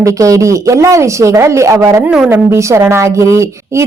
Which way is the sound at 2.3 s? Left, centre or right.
Right.